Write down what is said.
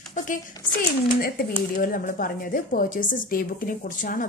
Okay, so ഇന്നത്തെ വീഡിയോയിൽ നമ്മൾ പറഞ്ഞത് പർച്ചേസസ് ഡേ ബുക്കിനെ കുറിച്ചാണ്.